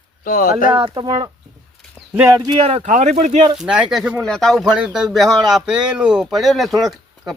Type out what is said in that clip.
તો અલ્યા, આ તો પણ લે હટજી યાર, ખાવાની પડી યાર. ના, કશું હું લેતા આવું ફળી, તમે બેહોડ આપેલું પડ્યું ને થોડોક.